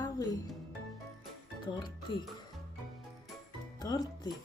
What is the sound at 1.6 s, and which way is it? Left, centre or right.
Speech, centre.